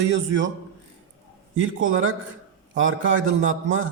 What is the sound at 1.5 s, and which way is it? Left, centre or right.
Speech, right.